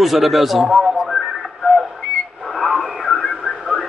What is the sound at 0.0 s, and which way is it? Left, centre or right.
A man's voice, centre.